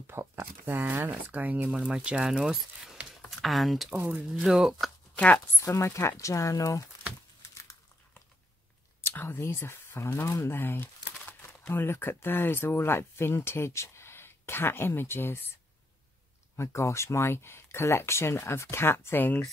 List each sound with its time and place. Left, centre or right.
0.0 s speech: right; by 3.9 s centre
3.9 s speech: right
4.3 s speech: centre
5.1 s speech: centre
5.6 s speech: left
9.0 s speech: left
16.5 s speech: left